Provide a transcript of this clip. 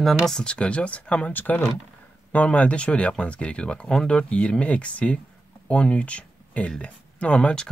Nasıl çıkaracağız? Hemen çıkaralım. Normalde şöyle yapmanız gerekiyor. Bak 14 20 eksi 13 50. Normal.